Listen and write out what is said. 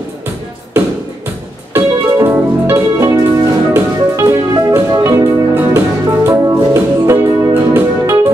(no speech)